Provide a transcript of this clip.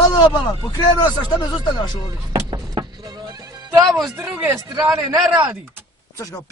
Alo, bala, pokrenuo sam, šta me zaustavljaš ovdje? Tamo s druge strane ne radi. Sad ću ga.